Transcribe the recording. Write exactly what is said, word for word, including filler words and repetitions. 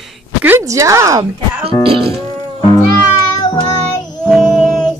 Good job.